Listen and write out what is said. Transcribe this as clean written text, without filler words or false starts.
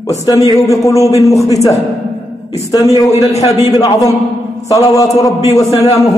واستمعوا بقلوب مخبتة، استمعوا إلى الحبيب الأعظم صلوات ربي وسلامه.